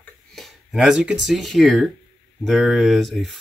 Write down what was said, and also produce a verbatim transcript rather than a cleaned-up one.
And as you can see here, there is a